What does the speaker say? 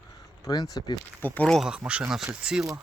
В принципі, по порогах машина все ціла.